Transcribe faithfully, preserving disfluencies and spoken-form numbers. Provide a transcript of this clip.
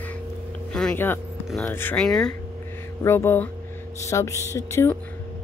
And we got another trainer, Robo Substitute.